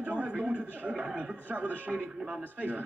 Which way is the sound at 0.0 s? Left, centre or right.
Right.